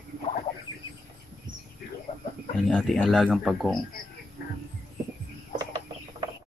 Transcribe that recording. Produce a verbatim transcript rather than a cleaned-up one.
Yan yung ating alagang pagong.